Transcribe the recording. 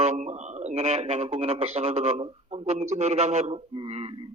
ഇങ്ങനെ ഞങ്ങൾക്ക് ഇങ്ങനെ പ്രശ്നങ്ങളുണ്ടെന്ന് പറഞ്ഞു. നമുക്ക് ഒന്നിച്ച് നേരിടാന്ന് പറഞ്ഞു.